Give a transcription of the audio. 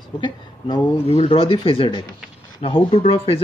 Okay, now we will draw the phasor diagram. Now how to draw phasor?